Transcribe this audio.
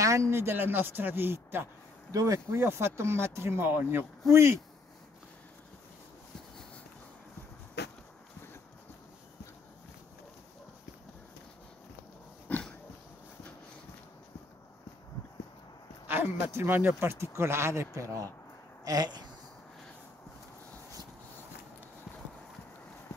Anni della nostra vita, dove qui ho fatto un matrimonio, qui! È un matrimonio particolare però.